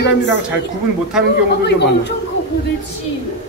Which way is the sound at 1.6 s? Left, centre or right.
Left.